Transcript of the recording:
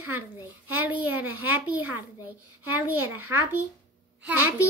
Holiday. Hallie had a happy holiday. Hallie had a happy, happy.